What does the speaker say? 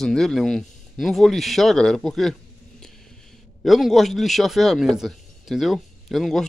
Nele, né? Não vou lixar, galera, porque eu não gosto de lixar a ferramenta, entendeu? Eu não gosto.